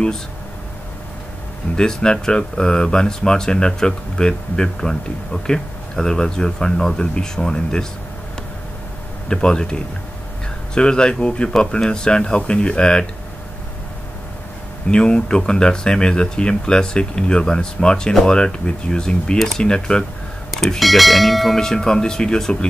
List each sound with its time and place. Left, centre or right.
1.8 s speech: centre
9.3 s speech: centre
14.9 s speech: centre
20.5 s speech: centre